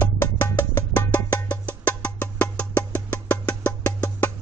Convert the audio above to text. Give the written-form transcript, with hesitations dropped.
(no speech)